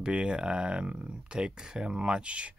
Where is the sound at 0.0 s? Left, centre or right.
Centre.